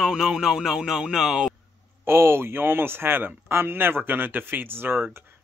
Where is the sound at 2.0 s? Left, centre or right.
Right.